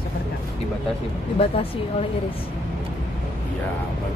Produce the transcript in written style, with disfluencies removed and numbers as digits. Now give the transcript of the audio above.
Dibatasi. Dibatasi oleh iris. Ya.